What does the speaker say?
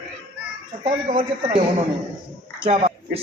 उन्होंने क्या बात।